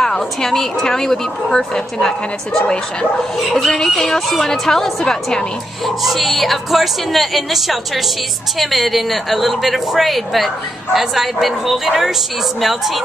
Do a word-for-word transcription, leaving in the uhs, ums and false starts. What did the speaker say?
Tammy, Tammy would be perfect in that kind of situation. Is there anything else you want to tell us about Tammy? She, of course, in the in the shelter, she's timid and a little bit afraid, but as I've been holding her, she's melting.